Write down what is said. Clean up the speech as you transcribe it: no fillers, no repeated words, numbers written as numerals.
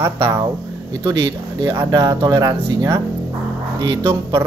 Atau itu ada toleransinya, dihitung per